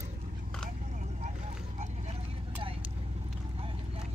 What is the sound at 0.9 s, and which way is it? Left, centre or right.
Vehicle, right.